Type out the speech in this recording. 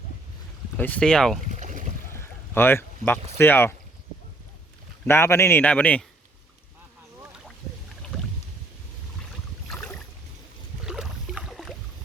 เฮ้ยเสี่ยว เฮ้ย บักเสี่ยว ดาวปะนี่ นี่ได้ปะนี่